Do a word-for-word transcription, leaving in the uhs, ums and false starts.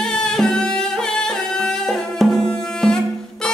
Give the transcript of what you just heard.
(no speech)